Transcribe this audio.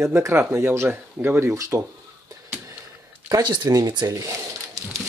Неоднократно я уже говорил, что качественный мицелий.